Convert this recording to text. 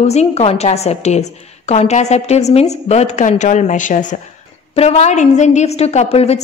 Using contraceptives. Contraceptives means birth control measures. Provide incentives to couple with